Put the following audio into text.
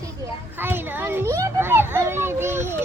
Hayır öyle, niye öyle değil.